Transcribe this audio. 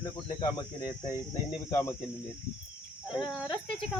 कुठले कुठले कामं केले आहेत? काही त्यांनी बी कामं केलेली आहेत. रस्त्याचे काम.